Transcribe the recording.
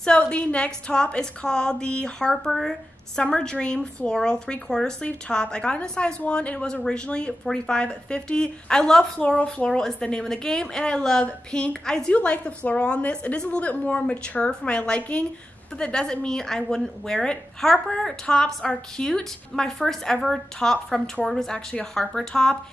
So the next top is called the Harper Summer Dream Floral 3/4 sleeve top. I got it in a size 1. It was originally $45.50. I love floral. Floral is the name of the game, and I love pink. I do like the floral on this. It is a little bit more mature for my liking, but that doesn't mean I wouldn't wear it. Harper tops are cute. My first ever top from Torrid was actually a Harper top.